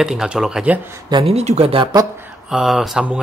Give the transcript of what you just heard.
Tinggal colok aja. Dan ini juga dapat sambungan.